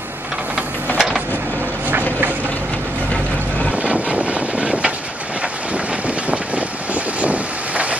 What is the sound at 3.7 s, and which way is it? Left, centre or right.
Vehicle, right.